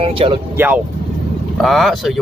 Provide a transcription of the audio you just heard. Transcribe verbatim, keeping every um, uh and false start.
Trợ lực dầu. Đó, sử dụng.